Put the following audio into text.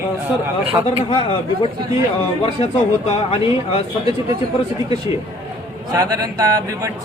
Sir, साधारण हा बिबट किती वर्षाचा होता आणि सध्याची त्याची परिस्थिती कशी आहे? साधारणतः बिबट.